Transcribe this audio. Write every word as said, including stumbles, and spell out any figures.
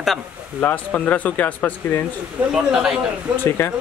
खत्म। लास्ट पंद्रह सौ के आसपास की range. Total item. ठीक है।